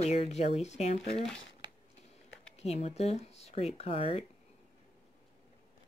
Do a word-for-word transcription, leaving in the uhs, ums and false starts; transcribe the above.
Clear jelly stamper. Came with the scrape card.